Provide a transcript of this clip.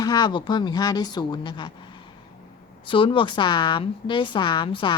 5บวกเพิ่มอีก 5 ได้ 0 นะคะ0บวก3ได้ 3 3